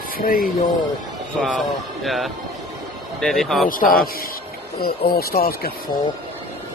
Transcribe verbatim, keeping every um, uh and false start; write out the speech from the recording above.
Three all so Wow. far. Yeah. Nearly half All Stars, uh, All Stars get four.